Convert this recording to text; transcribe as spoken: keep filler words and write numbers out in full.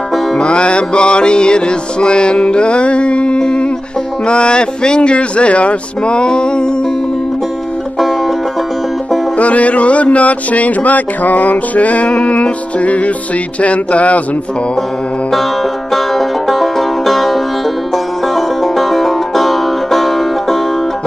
My body, it is slender, my fingers, they are small, but it would not change my conscience to see ten thousand fall.